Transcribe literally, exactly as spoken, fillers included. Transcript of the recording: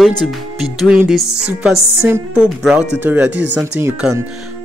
Going to be doing this super simple brow tutorial. This is something you can